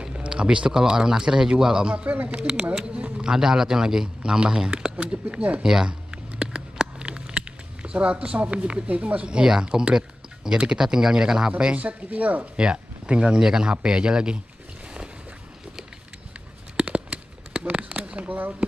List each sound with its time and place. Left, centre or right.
0.0 s speech: right
5.9 s a sound: right
8.4 s speech: right
11.7 s speech: right
12.5 s speech: right
16.7 s a sound: right